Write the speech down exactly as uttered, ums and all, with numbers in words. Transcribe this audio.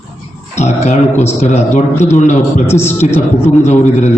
ಆ ಕಾರಣಕ್ಕೋಸ್ಕರ ದೊಡ್ಡ ದೊಡ್ಡ ಪ್ರತಿಷ್ಠಿತ ಕುಟುಂಬದವರು ಇದರಲ್ಲಿ.